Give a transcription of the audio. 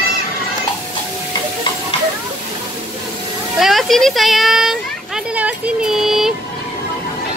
Lewat sini sayang. Ada lewat sini.